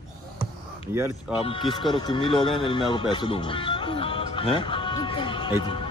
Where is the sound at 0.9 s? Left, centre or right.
Centre.